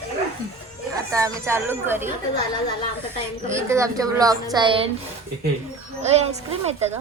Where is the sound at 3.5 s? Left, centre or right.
Centre.